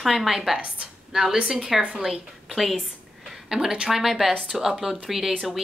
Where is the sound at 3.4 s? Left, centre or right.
Centre.